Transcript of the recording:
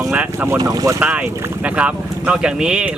และตำบลหนองบัวใต้นะครับ นอกจากนี้